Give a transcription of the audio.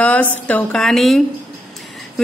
10 ટકાની.